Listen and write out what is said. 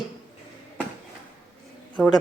एवढ्या.